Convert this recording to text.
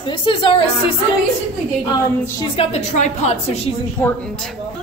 This is our assistant. She's got the tripod, so she's important.